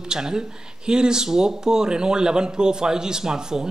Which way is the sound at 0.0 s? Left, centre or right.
Right.